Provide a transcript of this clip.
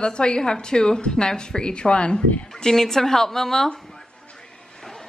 That's why you have two knives for each one. Do you need some help, Momo?